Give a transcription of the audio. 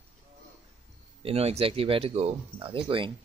They know exactly where to go. Now they're going.